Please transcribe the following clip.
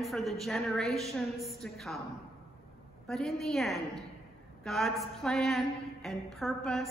For the generations to come. But in the end, God's plan and purpose.